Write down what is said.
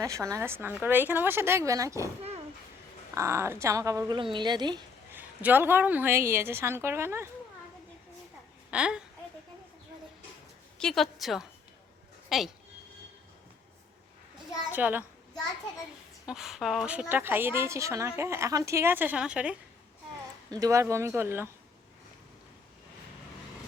সোনারা স্নান করবে, এইখানে বসে দেখবে নাকি? আর জামা কাপড়গুলো মিলে দিই। জল গরম হয়ে গিয়েছে, স্নান করবে না? হ্যাঁ, কি করছো? এই চলো। উফ, ওষুধটা খাইয়ে দিয়েছি সোনাকে, এখন ঠিক আছে সোনা শরীর? দুবার বমি করলো।